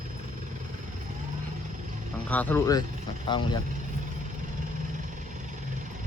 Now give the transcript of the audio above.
หลังคาทะลุเลยหลังคาโรงเรียน